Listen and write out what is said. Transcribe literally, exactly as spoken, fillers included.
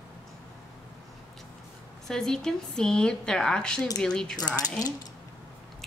So as you can see, they're actually really dry.